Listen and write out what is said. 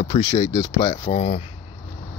Appreciate this platform.